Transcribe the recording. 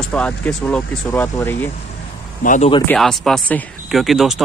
दोस्तों आज के व्लॉग की शुरुआत हो रही है माधोगढ़ के आसपास से, क्योंकि दोस्तों